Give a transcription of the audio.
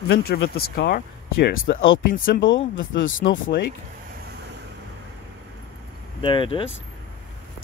Winter with this car. Here's the Alpine symbol with the snowflake. There it is.